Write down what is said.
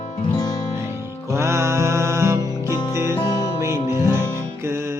ให้ความคิดถึงไม่เหนื่อยเกิ